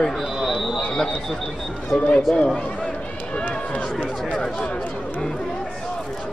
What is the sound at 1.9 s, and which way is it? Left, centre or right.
Speech, left.